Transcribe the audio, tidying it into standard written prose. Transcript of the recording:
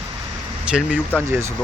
젤미 6단지에서도.